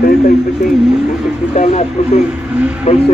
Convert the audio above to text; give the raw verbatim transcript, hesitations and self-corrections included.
Two-face machine, two sixty-seven S machine. Takes